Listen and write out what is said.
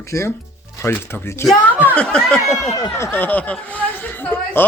Bakayım. Hayır tabii ki. Ya ama. Savaş.